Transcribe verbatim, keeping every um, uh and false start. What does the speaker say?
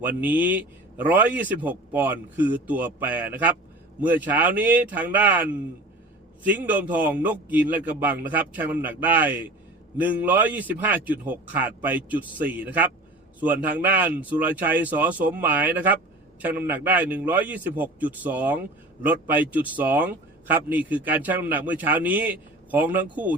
วันนี้ ร้อยยี่สิบหก ปอนด์คือตัวแปรนะครับ เมื่อเช้านี้ทางด้าน สิงห์โดมทองนกกินและกระบังนะครับชั่งน้ำหนักได้ หนึ่งร้อยยี่สิบห้าจุดหก ขาดไปจุดสี่นะครับ ส่วนทางด้านสุรชัยสอสมหมายนะครับชั่งน้ำหนักได้ หนึ่งร้อยยี่สิบหกจุดสอง ลดไปจุดสองครับนี่คือการชั่งน้ำหนักเมื่อเช้านี้ของทั้งคู่